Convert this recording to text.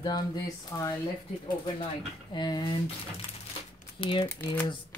Done this, I left it overnight, and here is